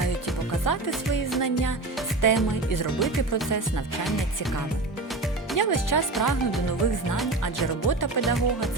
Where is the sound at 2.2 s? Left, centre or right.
Left.